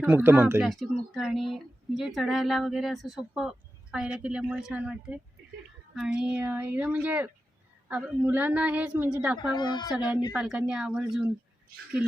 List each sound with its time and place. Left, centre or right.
0.0 s speech: centre
9.4 s speech: centre
9.9 s speech: centre